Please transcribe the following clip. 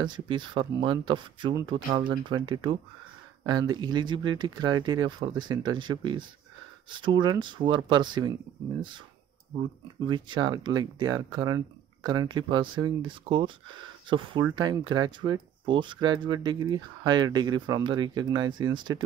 Internship is for month of June 2022, and the eligibility criteria for this internship is students who are pursuing, means which are like they are currently pursuing this course. So full-time graduate, postgraduate degree, higher degree from the recognized institute.